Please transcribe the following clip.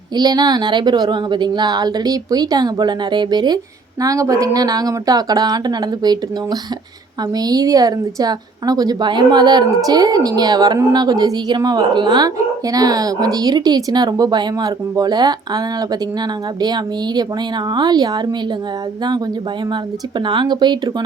இல்லைன்னா நிறைய பேர் வருவாங்க பார்த்தீங்களா. ஆல்ரெடி போயிட்டாங்க போல் நிறைய பேர். நாங்கள் பார்த்திங்கன்னா நாங்கள் மட்டும் அக்கடாட்டம் நடந்து போயிட்டு இருந்தோங்க. அமைதியாக இருந்துச்சா, ஆனால் கொஞ்சம் பயமாக தான் இருந்துச்சு. நீங்கள் வரணுன்னா கொஞ்சம் சீக்கிரமாக வரலாம், ஏன்னா கொஞ்சம் இருட்டிடுச்சுன்னா ரொம்ப பயமாக இருக்கும் போல். அதனால் பார்த்திங்கன்னா நாங்கள் அப்படியே அமைதியாக போனோம். ஏன்னா ஆள் யாருமே இல்லைங்க, அதுதான் கொஞ்சம் பயமாக இருந்துச்சு. இப்போ நாங்கள் போயிட்டுருக்கோம்.